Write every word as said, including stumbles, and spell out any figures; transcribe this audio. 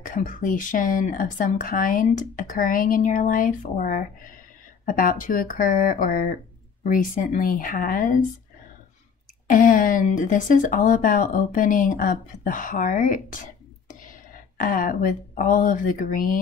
Completion of some kind occurring in your life or about to occur or recently has. And this is all about opening up the heart uh, with all of the green.